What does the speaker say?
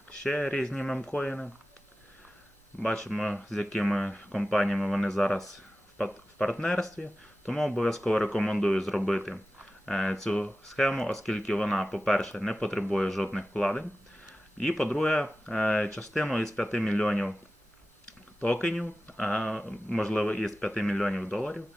Ще різні мемкоїни. Бачимо, з якими компаніями вони зараз в партнерстві. Тому обов'язково рекомендую зробити цю схему, оскільки вона, по-перше, не потребує жодних вкладень. І, по-друге, частину із 5 мільйонів токенів, можливо, із 5 мільйонів доларів.